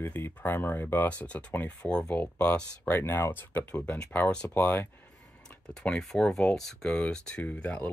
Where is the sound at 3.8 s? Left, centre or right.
Centre.